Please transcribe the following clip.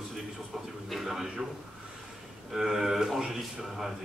Aussi des questions sportives au niveau de la région. Angélique Ferreira est